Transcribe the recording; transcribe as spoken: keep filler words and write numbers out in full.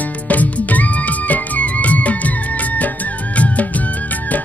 (no speech)